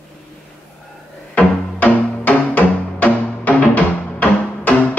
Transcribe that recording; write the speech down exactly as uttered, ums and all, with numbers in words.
(no speech)